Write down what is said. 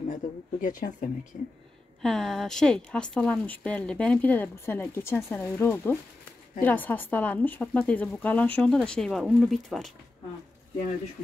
Bu geçen seneki. Ha, şey hastalanmış belli. Benimki de bu sene, geçen sene öyle oldu. Biraz hastalanmış. Fatma teyze bu kalanşonda da şey var, unlu bit var. Ha, yine düşmüş.